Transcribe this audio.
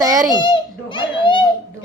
तयारी.